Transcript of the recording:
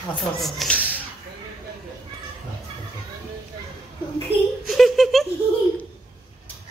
असं असं.